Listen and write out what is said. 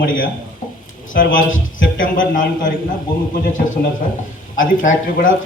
అడిగా సార్. వారు సెప్టెంబర్ 4 తారీఖున భూమి పూజ చేస్తున్నారు సార్. అది ఫ్యాక్టరీ కూడా.